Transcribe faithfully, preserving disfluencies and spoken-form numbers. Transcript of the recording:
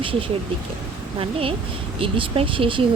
শেষের দিকে, মানে ইলিশ প্রায় শেষই।